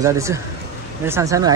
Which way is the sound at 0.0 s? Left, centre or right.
Centre.